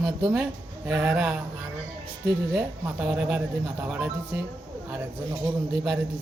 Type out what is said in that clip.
মাধ্যমে এরা আর স্ত্রীরে মাথা বাড়ায় বাড়ি দিয়ে মাথা বাড়াই দিছে, আর একজনে হরুন দিয়ে বাড়ি দিছে।